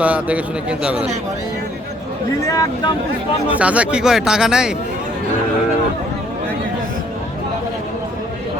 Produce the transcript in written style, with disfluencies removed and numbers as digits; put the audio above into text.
দেখে শুনে কিনতে হবে দর্শক। চাচা কি করে, টাকা নেই?